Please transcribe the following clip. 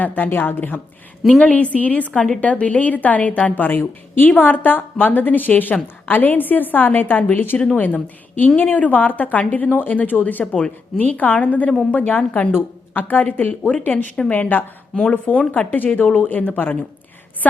തന്റെ ആഗ്രഹം. നിങ്ങൾ ഈ സീരീസ് കണ്ടിട്ട് വിലയിരുത്താനേ താൻ പറയൂ. ഈ വാർത്ത വന്നതിന് ശേഷം അലയൻസിയർ സാറിനെ താൻ വിളിച്ചിരുന്നു എന്നും ഇങ്ങനെയൊരു വാർത്ത കണ്ടിരുന്നോ എന്ന് ചോദിച്ചപ്പോൾ നീ കാണുന്നതിന് മുമ്പ് ഞാൻ കണ്ടു, അക്കാര്യത്തിൽ ഒരു ടെൻഷനും വേണ്ട, മോള് ഫോൺ കട്ട് ചെയ്തോളൂ എന്ന് പറഞ്ഞു.